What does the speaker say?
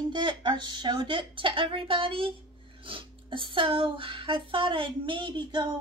It or showed it to everybody. So I thought I'd maybe go